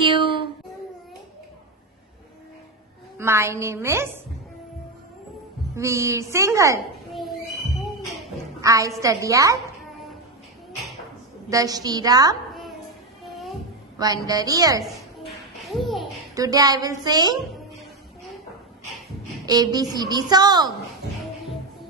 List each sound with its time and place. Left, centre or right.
0.0 s child singing: centre
3.2 s a woman's voice: centre
5.8 s a woman's voice: centre
7.1 s a sound: centre
8.5 s a woman's voice: centre
11.4 s a woman's voice: centre
13.9 s a woman's voice: centre
14.9 s a sound: centre
16.3 s a woman's voice: centre
19.4 s a woman's voice: centre